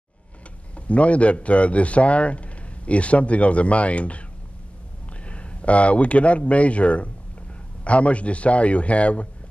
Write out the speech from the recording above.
Knowing that desire is something of the mind, we cannot measure how much desire you have.